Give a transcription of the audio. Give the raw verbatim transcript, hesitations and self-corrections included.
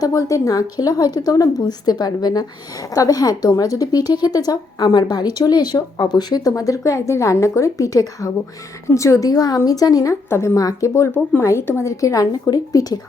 বলতে না খেলে হয়তো তোমরা বুঝতে পারবে না। তবে হ্যাঁ, তোমরা যদি পিঠে খেতে চাও আমার বাড়ি চলে এসো, অবশ্যই তোমাদেরকেও একদিন রান্না করে পিঠে খাওয়াবো। যদিও আমি জানি না, তবে মাকে বলবো, মাই তোমাদেরকে রান্না করে পিঠে খাওয়াবো।